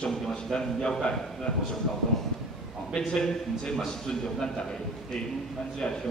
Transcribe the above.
上重要是咱了解，咱互相沟通，吼，欲迁毋迁嘛是尊重咱逐个地方，咱这个乡。